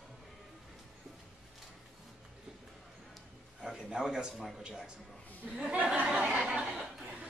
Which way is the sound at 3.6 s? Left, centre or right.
Centre.